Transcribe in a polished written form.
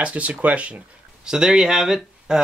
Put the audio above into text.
Ask us a question. So there you have it.